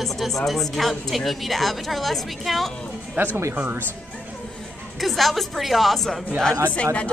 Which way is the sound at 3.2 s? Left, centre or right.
Right.